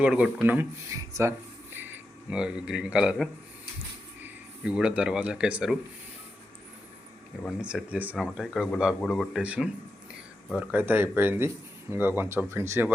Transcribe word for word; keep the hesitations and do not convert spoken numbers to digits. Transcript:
కూడా కొట్టుకున్నాం సార్. ఇవి green colour, ఇవి కూడా దర్వాజాకి వేస్తారు. ఇవన్నీ సెట్ చేస్తున్నామంట. ఇక్కడ గులాబీ కూడా కొట్టేసినాం. వర్క్ అయితే అయిపోయింది. ఇంకా కొంచెం ఫినిషింగ్.